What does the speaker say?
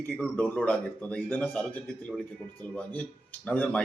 Download ಆಗಿರ್ತದೆ. ಇದನ್ನು ಸಾರ್ವಜನಿಕ ತಿಳುವಳಿಕೆ ಕೊಡೋ ಸಲುವಾಗಿ ನಾವು ಇದನ್ನು.